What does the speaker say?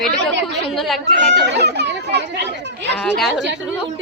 মেয়েটাকে খুব সুন্দর লাগছে, তাই তো? গায়ে হলুদ শুরু হোক।